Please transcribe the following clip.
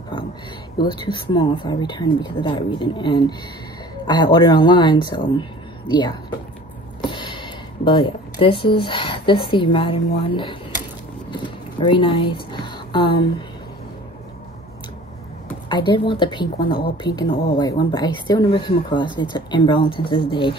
Problem. It was too small, so I returned it because of that reason. And I had ordered online, so yeah. But yeah, this is the Steve Madden one. Very nice. I did want the pink one, the all pink and the all white one, but I still never came across it in Burlington to this day.